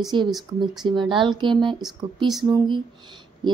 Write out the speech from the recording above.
अब इसको मिक्सी में डाल के मैं इसको पीस लूँगी। ये।